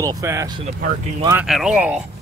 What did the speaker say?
Little fast in the parking lot at all.